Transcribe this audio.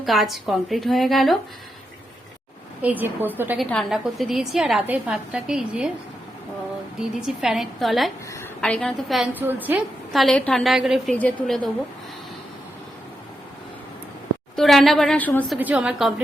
কাজ কমপ্লিট হয়ে গেল। এই যে পোস্তটাকে ঠান্ডা করতে দিয়েছি, আর রাতের ভাতটাকে এই যে দিয়ে দিয়েছি ফ্যানের তলায়। আর এখানে তো ফ্যান চলছে, তাহলে ঠান্ডা হয়ে গেলে ফ্রিজে তুলে দেবো। তো রান্না বান্না সমস্ত কিছু আমার কমপ্লিট।